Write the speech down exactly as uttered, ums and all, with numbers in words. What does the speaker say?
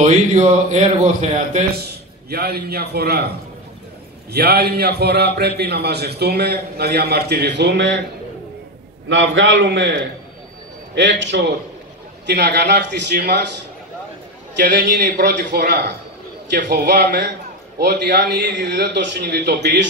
Το ίδιο έργο, θεατές, για άλλη μια φορά. Για άλλη μια φορά πρέπει να μαζευτούμε, να διαμαρτυρηθούμε, να βγάλουμε έξω την αγανάκτησή μας και δεν είναι η πρώτη φορά. Και φοβάμαι ότι αν οι ίδιοι δεν το συνειδητοποιήσουν,